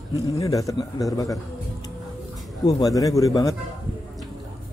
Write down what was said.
Ini udah terbakar. Waternya gurih banget.